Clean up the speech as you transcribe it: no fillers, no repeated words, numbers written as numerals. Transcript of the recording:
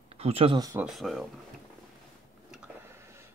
붙여서 썼어요.